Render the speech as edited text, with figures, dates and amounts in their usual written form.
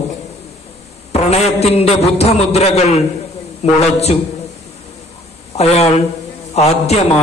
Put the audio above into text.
പ്രണയത്തിന്റെ ബുദ്ധമുദ്രകൾ മുളച്ചു. അയാൾ ആദ്യമായി.